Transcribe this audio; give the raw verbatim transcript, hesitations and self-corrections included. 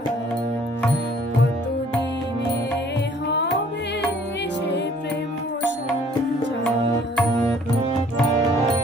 কতদিনে হবে সে প্রেম সঞ্চার।